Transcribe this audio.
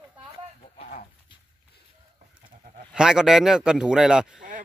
Hai con đen nhá, cần thủ này là.